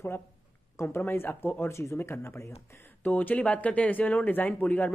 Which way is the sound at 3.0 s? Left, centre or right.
Left.